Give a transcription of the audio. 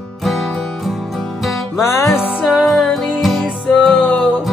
My sunny soul.